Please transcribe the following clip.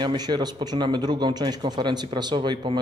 Się, rozpoczynamy drugą część konferencji prasowej po